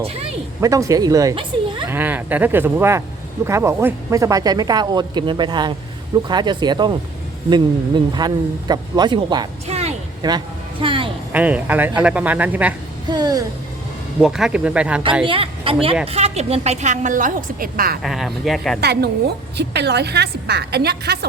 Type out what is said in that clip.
ใช่ ไม่ต้องเสียอีกเลย ไม่เสีย แต่ถ้าเกิดสมมุติว่าลูกค้าบอกโอ้ยไม่สบายใจไม่กล้าโอนเก็บเงินปลายทาง ลูกค้าจะเสียต้อง1,000กับ116 บาท ใช่ ใช่ไหม ใช่ เอออะไรอะไรประมาณนั้นใช่ไหม คือ บวกค่าเก็บเงินปลายทางไป อันเนี้ย มันแยก ค่าเก็บเงินปลายทางมัน 161 บาท มันแยกกัน แต่หนูคิดไป 150 บาท อันเนี้ยค่าส่ง